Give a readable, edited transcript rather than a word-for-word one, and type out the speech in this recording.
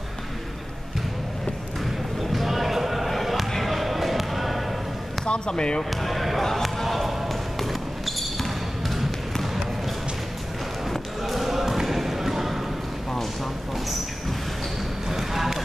30秒。8號3分。